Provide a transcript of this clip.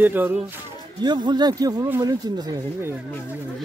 गेटहरू। यो full चाहिँ के full हो मैले पनि चिन्न सकेको छैन। यो।